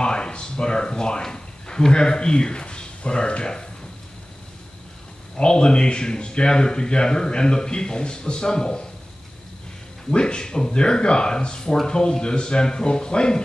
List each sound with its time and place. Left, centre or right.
0.0 s speech: left
5.4 s a man's voice: left
10.1 s a man's voice: left